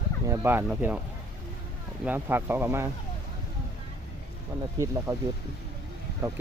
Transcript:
แม่บ้านเนาะพี่น้อง มาพักเขาก็มา วันอาทิตย์แล้วเขาหยุด